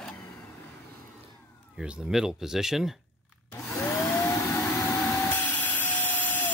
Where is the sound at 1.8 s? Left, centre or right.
Centre.